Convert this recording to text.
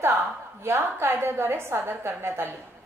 या कायद्याद्वारे सादर करण्यात आली.